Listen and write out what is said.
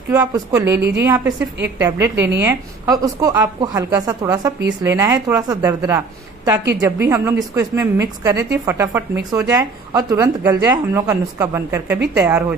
आप उसको ले लीजिए। यहाँ पे सिर्फ एक टैबलेट लेनी है और उसको आपको हल्का सा थोड़ा सा पीस लेना है, थोड़ा सा दरदरा, ताकि जब भी हम लोग इसको इसमें मिक्स करें तो फटाफट मिक्स हो जाए और तुरंत गल जाए, हम लोग का नुस्खा बनकर के भी तैयार हो।